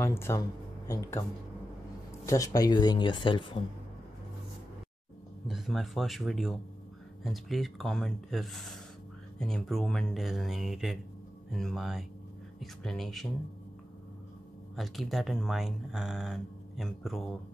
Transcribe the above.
Earn some income just by using your cell phone. This is my first video, and please comment if any improvement is needed in my explanation. I'll keep that in mind and improve.